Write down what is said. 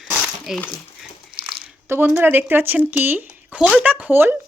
এই যে তো বন্ধুরা দেখতে পাচ্ছেন কি, খোল তা খোল।